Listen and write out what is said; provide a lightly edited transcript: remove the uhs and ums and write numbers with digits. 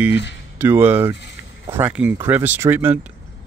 We do a cracking crevice treatment.